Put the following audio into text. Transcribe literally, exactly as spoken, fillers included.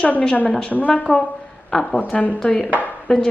Odmierzamy nasze mleko, a potem to będziemy.